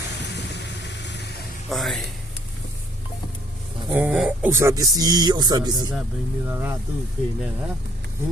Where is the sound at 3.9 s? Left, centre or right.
Centre.